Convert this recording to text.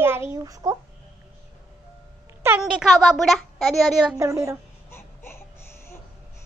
आ रही है उसको। टंग दिखाओ बाबूड़ा।